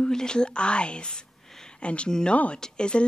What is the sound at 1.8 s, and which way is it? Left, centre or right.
A woman's voice, left.